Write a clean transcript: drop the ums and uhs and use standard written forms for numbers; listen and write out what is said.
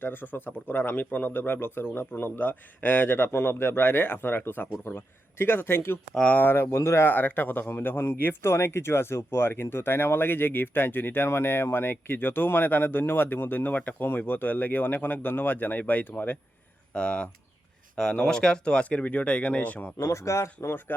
সবসময় সাপোর্ট করা। আর আমি প্রণব দেবরায় ব্লগসের ওনার প্রণব দা, যেটা প্রণব দেবরায় রে আপনারা একটু সাপোর্ট করবা, ঠিক আছে? Thank you. আর বন্ধুরা, আরেকটা কথা কম, দেখুন গিফট তো অনেক কিছু আছে উপহার, কিন্তু তাই না আমার লাগে যে গিফট আনছেন এটার মানে মানে কি যত মানে তানে ধন্যবাদ দিব, ধন্যবাদটা কম হইব। তো এর লাগে অনেক অনেক ধন্যবাদ জানাই ভাই তোমারে। নমস্কার। তো আজকের ভিডিওটা এখানেই সমাপ্ত। নমস্কার, নমস্কার।